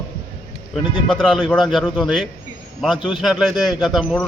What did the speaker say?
వినతి పత్రాలు ఇవ్వడం జరుగుతుంది. మనం చూసినట్లయితే గత 3